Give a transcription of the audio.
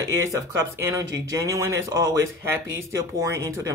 Ace of Cups energy, genuine as always, happy, still pouring into them.